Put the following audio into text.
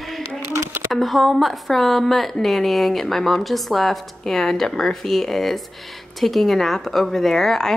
I'm home from nannying. My mom just left and Murphy is taking a nap over there. I